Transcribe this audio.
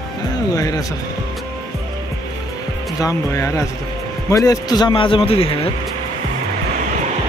आइरहेछ, जाम भयो यार आज त। मैले यस्तो जाम आज मात्रै देखेँ यार।